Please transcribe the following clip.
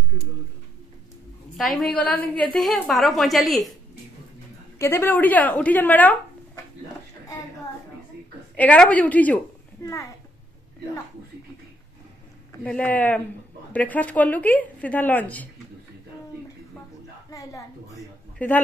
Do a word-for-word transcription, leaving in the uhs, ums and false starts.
Time ହେଇଗଲାନ କେତେ? ବାର ପଇଁଚାଳିଶ। କେତେବେଳେ ଉଠି ଉଠିଛନ୍ ମ୍ୟାଡ଼ାମ? ଏଗାର ବଜେ ଉଠିଛୁ। ବେଲେ ବ୍ରେକଫାଷ୍ଟ କଲୁ କି ସିଧା ଲଞ୍ଚ? ସିଧା।